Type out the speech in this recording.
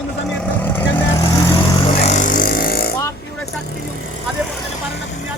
സമയത്ത് ഞാൻ നേരത്തെ സൂചിപ്പിച്ചതുപോലെ പാർട്ടിയുടെ ശക്തിയും അതേപോലെ തന്നെ ഭരണത്തിന്റെ.